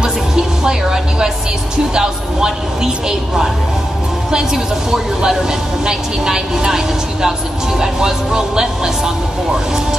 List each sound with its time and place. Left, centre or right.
0.7 s a woman's voice: centre
4.9 s a woman's voice: centre